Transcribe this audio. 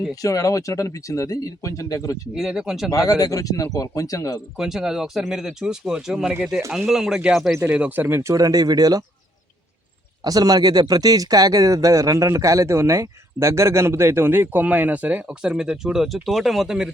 కొంచెం ఎడమ వచ్చినట్టు అనిపించింది అది. ఇది కొంచెం దగ్గర వచ్చింది. ఇదైతే కొంచెం బాగా దగ్గర వచ్చింది అనుకోవాలి, కొంచెం కాదు. కొంచెం కాదు. ఒకసారి మీరు అయితే చూసుకోవచ్చు, మనకైతే అంగుళం కూడా గ్యాప్ అయితే లేదు. ఒకసారి మీరు చూడండి ఈ వీడియోలో. అసలు మనకైతే ప్రతి కాయకైతే రెండు రెండు కాయలు అయితే ఉన్నాయి. దగ్గర కనుపుతూ అయితే ఉంది కొమ్మ అయినా సరే. ఒకసారి మీరు చూడవచ్చు తోట మొత్తం మీరు.